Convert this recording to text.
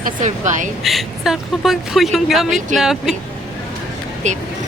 Ka-survive. Sako bag po yung gamit namin. Tip.